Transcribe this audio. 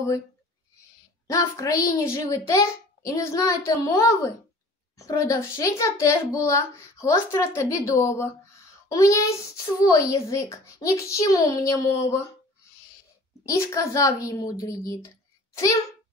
На Вкраїні живете і не знаєте мови? Продавщиця теж була гостра та бідова. У меня есть свой язык, ни к чему мне мова. І сказав їй мудрий дід: цим.